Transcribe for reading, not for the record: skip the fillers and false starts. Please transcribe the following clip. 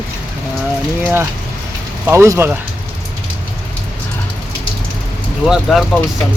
आणि पाऊस बघा, धुवाधार पाऊस चालू.